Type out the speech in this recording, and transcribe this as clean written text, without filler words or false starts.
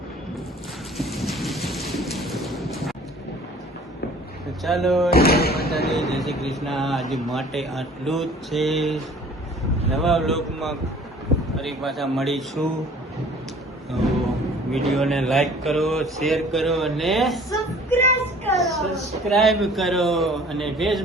તો ચાલો, જય માતાજી, જય શ્રી કૃષ્ણ. આજે માટે આટલું જ છે. નવા વ્લોગમાં ફરી પાછા મળીશું. તો વિડીયોને લાઈક કરો, શેર કરો અને સબસ્ક્રાઇબ કરો. સબસ્ક્રાઈબ કરો અને ફેસબુક.